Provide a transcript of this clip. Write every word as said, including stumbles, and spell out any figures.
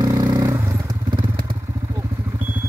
O kur...